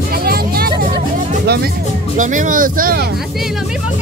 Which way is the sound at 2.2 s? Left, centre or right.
Right.